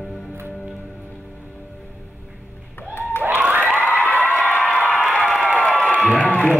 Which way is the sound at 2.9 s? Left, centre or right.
Left.